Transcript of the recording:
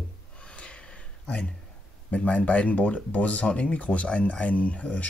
Mit meinen beiden Bose Soundlink Mikros ein